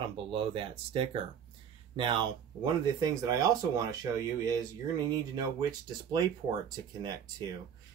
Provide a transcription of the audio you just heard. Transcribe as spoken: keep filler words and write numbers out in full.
Below that sticker. Now, one of the things that I also want to show you is you're gonna need to know which display port to connect to.